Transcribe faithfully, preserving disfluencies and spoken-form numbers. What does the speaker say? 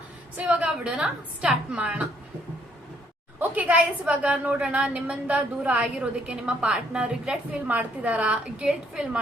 So ಇವಾಗ ವಿಡಿಯೋನ start ಮಾಡೋಣ. ಓಕೆ ಗೈಸ್, ಇವಾಗ ನೋಡೋಣ, ನಿಮ್ಮಿಂದ ದೂರ ಆಗಿರೋದಕ್ಕೆ ನಿಮ್ಮ partner regret feel ಮಾಡ್ತಿದಾರಾ, guilt feel.